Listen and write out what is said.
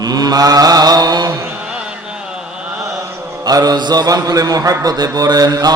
আর জবান খুলে মোহাব্বতে পড়েন।